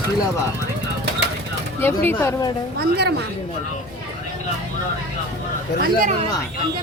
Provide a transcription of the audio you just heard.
எப்படி கருவாடு? வஞ்சரமா?